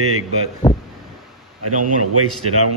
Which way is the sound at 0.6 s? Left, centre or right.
Centre.